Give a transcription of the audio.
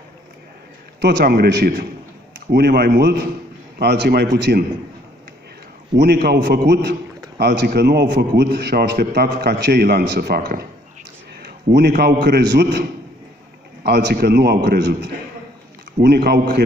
Toți am greșit. Unii mai mult, alții mai puțin. Unii că au făcut, alții că nu au făcut și au așteptat ca ceilalți să facă. Unii că au crezut, alții că nu au crezut. Unii că au